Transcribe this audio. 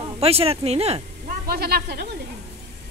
पैसा लाग्ने होइन? पैसा लाग्छ र।